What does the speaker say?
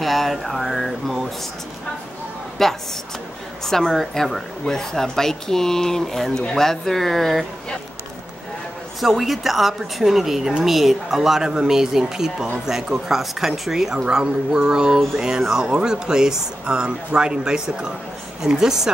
Had our most best summer ever with biking and the weather. So we get the opportunity to meet a lot of amazing people that go cross country, around the world, and all over the place riding bicycle. And this